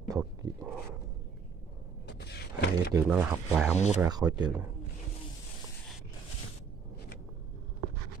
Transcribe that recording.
Thuộc hai cái trường đó là học hoài không muốn ra khỏi trường.